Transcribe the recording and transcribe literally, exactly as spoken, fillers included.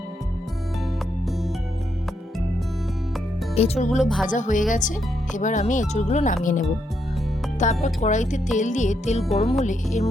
এঁচোড়গুলো ভাজা হয়ে গেছে, এবার আমি এঁচোড়গুলো নামিয়ে নেব। তারপর কড়াইতে তেল দিয়ে তেল গরম হলে এর।